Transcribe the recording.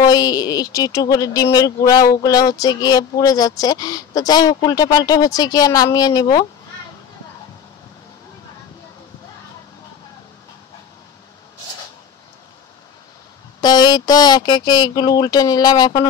ওই একটু একটু করে ডিমের গুঁড়া ওগুলো হচ্ছে গিয়ে পুড়ে যাচ্ছে। তো যাই হোক, উল্টে পাল্টে হচ্ছে গিয়ে নামিয়ে নিব। তো এই তো একে একে এগুলো উল্টে নিলাম। এখন।